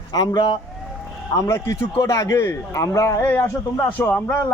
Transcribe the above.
আমরা কিছুক্ষণ আগে আমরা এই আসো, তোমরা আসো, আমরা।